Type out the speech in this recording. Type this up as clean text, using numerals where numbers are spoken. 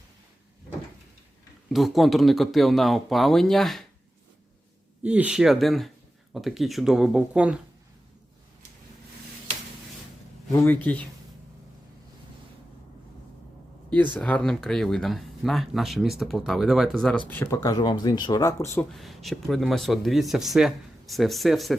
Двохконтурний котел на опалення. І ще один отакий чудовий балкон. Великий. Із гарним краєвидом на наше місто Полтави. Давайте зараз ще покажу вам з іншого ракурсу. Ще пройдемося. От дивіться, все, все, все, все.